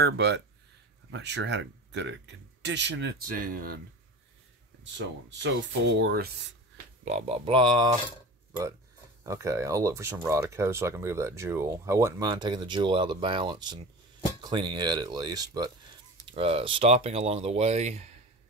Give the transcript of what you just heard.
But I'm not sure how good a condition it's in, and so on and so forth. Blah, blah, blah. But, okay, I'll look for some Rodico so I can move that jewel. I wouldn't mind taking the jewel out of the balance and cleaning it at least, but stopping along the way.